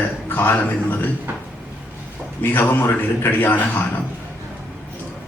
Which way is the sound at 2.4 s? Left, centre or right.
Left.